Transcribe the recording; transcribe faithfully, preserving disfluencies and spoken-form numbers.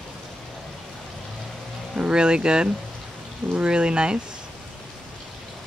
Really good. Really nice.